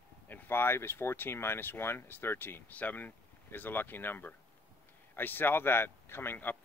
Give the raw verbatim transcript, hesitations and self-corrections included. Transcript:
And five is fourteen minus one is thirteen. seven is a lucky number. I saw that coming up.